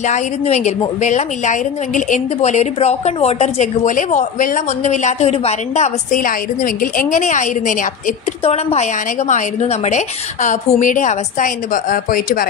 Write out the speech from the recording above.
വെള്ളമില്ലായിരുന്നുവെങ്കിൽ എന്തുപോലെ ഒരു broken water jug പോലെ വെള്ളമൊന്നുമില്ലാത്ത ഒരു വരണ്ട അവസ്ഥയിലായിരുന്നുവെങ്കിൽ എങ്ങനെയായിരുന്നേനെ, എത്രത്തോളം ഭയാനകമായിരുന്നു നമ്മുടെ ഭൂമിയുടെ അവസ്ഥ എന്ന് പോയറ്റ്.